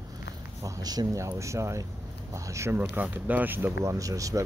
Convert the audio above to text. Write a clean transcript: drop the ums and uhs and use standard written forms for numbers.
Bahashim Yahushai, Bahashim Rakakadash, double honors and respect.